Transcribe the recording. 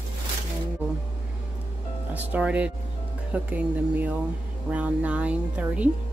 And I started cooking the meal around 9:30.